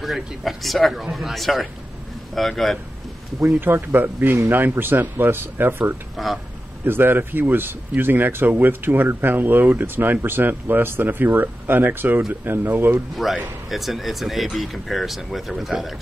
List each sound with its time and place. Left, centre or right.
0.0 s speech: centre
3.5 s speech: right
6.1 s speech: centre
6.8 s speech: right
13.1 s speech: centre